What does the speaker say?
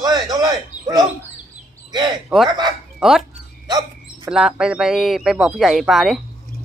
เลยลงเลยคุณลุง โอเค โอ๊ต ไป โอ๊ต ครับ ไปบอกผู้ใหญ่ปลาดิ